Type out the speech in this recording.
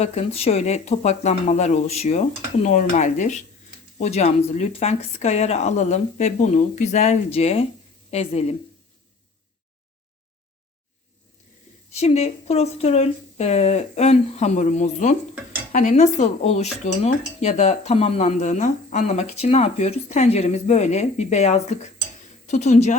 Bakın şöyle topaklanmalar oluşuyor. Bu normaldir. Ocağımızı lütfen kısık ayara alalım ve bunu güzelce ezelim. Şimdi profiterol ön hamurumuzun hani nasıl oluştuğunu ya da tamamlandığını anlamak için ne yapıyoruz? Tenceremiz böyle bir beyazlık tutunca.